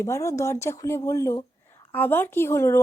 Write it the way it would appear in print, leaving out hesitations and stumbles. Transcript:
এবারও দরজা খুলে বলল, আবার কি হলো?